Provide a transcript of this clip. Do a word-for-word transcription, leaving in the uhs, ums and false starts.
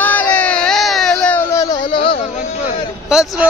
Hello, hello, hello, hello.